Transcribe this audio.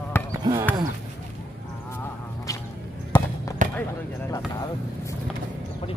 Ayo kurang jalan.